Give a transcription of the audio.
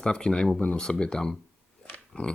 Stawki najmu będą sobie tam